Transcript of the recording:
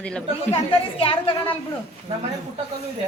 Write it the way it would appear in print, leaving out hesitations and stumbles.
ಈಗ ಅಂತ ರಿಸ್ಕ್ ಯಾರು ತಗೊಳಲ್ಲ ಬಿಡು. ನಮ್ಮ ಮನೆ ಪುಟ್ಟ ಕಲ್ಲು ಇದೆ.